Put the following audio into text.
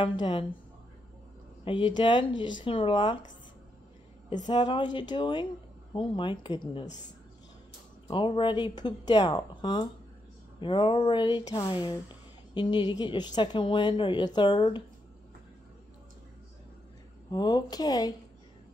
I'm done. Are you done? You're just going to relax? Is that all you're doing? Oh my goodness. Already pooped out, huh? You're already tired. You need to get your second wind or your third. Okay.